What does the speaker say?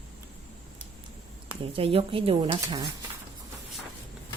เดี๋ยวจะยกให้ดูนะคะ